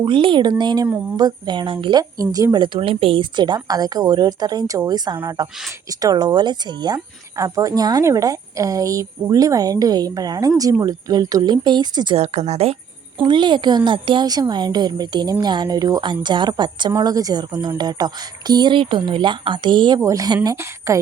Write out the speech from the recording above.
ഉള്ളി ഇടുന്നതിന് മുമ്പ് വേണമെങ്കിൽ ഇഞ്ചിയും വെളുത്തുള്ളിയും പേസ്റ്റ് ഇടാം. അതൊക്കെ ഓരോരുത്തരുടെയും ചോയ്സാണ് കേട്ടോ, ഇഷ്ടമുള്ള പോലെ ചെയ്യാം. അപ്പോൾ ഞാനിവിടെ ഈ ഉള്ളി വഴണ്ട് കഴിയുമ്പോഴാണ് ഇഞ്ചിയും വെളുത്തുള്ളിയും പേസ്റ്റ് ചേർക്കുന്നത്. ഉള്ളിയൊക്കെ ഒന്ന് അത്യാവശ്യം വഴണ്ട് വരുമ്പോഴത്തേനും ഞാനൊരു 5-6 പച്ചമുളക് ചേർക്കുന്നുണ്ട് കേട്ടോ. കീറിയിട്ടൊന്നുമില്ല, അതേപോലെ തന്നെ.